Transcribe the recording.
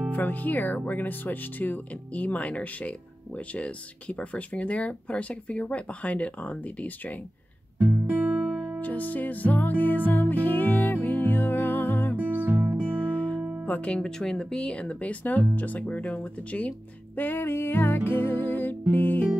From here, we're going to switch to an E minor shape, which is keep our first finger there, put our second finger right behind it on the D string. Just as long as I'm here in your arms. Plucking between the B and the bass note, just like we were doing with the G. Baby, I could be.